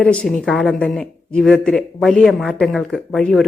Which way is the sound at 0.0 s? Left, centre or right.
Centre.